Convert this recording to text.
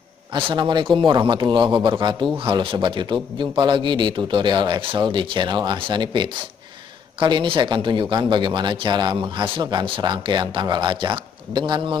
Assalamualaikum warahmatullahi wabarakatuh. Halo Sobat YouTube, jumpa lagi di tutorial Excel di channel Ahsani Pits. Kali ini saya akan tunjukkan bagaimana cara menghasilkan serangkaian tanggal acak dengan